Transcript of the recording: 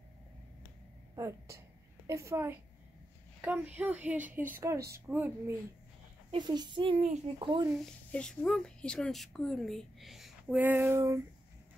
But if I come here, he's gonna screw me. If he see me recording his room, he's gonna screw me. Well,